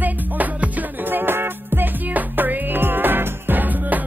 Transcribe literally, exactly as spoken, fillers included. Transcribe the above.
Set, set you free.